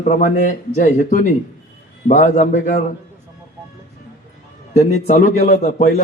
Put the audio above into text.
प्रमाणे ज्या हेतूनी बाळ जांभेकर त्यांनी चालू केलं होतं पहिलं.